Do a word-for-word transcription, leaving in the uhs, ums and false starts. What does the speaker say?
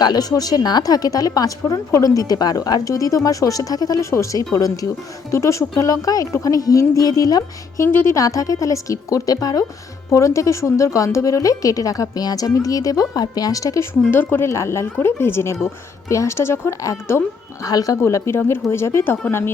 কালো সর্ষে না থাকে তাহলে পাঁচ ফোড়ন ফোড়ন দিতে পারো, আর যদি তোমার সর্ষে থাকে তাহলে সর্ষেই ফোড়ন দিও। দুটো শুকনো লঙ্কা, একটুখানি হিং দিয়ে দিলাম। হিং যদি না থাকে তাহলে স্কিপ করতে পারো। ফোড়ন থেকে সুন্দর গন্ধ বেরোলে কেটে রাখা পেঁয়াজ আমি দিয়ে দেবো, আর পেঁয়াজটাকে সুন্দর করে লাল লাল করে ভেজে নেব। পেঁয়াজটা যখন একদম হালকা গোলাপি রঙের হয়ে যাবে তখন আমি।